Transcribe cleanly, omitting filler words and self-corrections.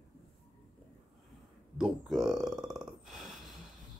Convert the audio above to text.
Donc,